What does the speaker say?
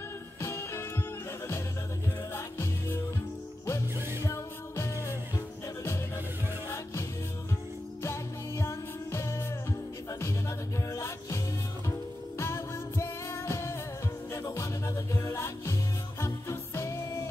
Never let another girl like you work me over. Never let another girl like you drag me under. If I meet another girl like you, I will tell her. Never want another girl like you. Have to say.